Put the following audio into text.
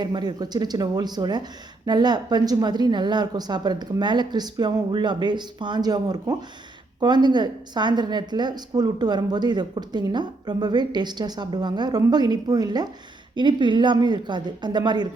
மாதிரி இருக்கும். சின்ன சின்ன ஹோல்ஸோட நல்லா பஞ்சு மாதிரி நல்லாயிருக்கும் சாப்பிட்றதுக்கு. மேலே கிறிஸ்பியாகவும் உள்ளே அப்படியே ஸ்பாஞ்சாகவும் இருக்கும். குழந்தைங்க சாயந்தர நேரத்தில் ஸ்கூல் விட்டு வரும்போது இதை கொடுத்தீங்கன்னா ரொம்பவே டேஸ்ட்டாக சாப்பிடுவாங்க. ரொம்ப இனிப்பும் இல்லை, இனிப்பு இல்லாமையும் இருக்காது, அந்த மாதிரி இருக்கும்.